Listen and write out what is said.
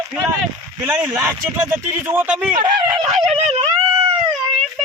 પેલાની લાશ કેટલા જતી રહી, જુઓ તમે. અરે, લાય, અરે, લાય.